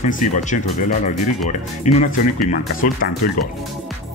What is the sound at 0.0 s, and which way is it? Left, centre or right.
Speech, centre.